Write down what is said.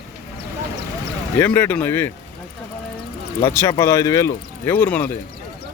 ఏం రేటు ఉన్నాయి ఇవి? 1,15,000. ఏ ఊరు మనది?